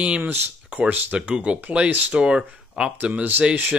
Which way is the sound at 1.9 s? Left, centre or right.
Right.